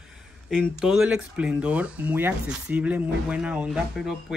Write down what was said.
En todo el esplendor, muy accesible, muy buena onda, pero pues.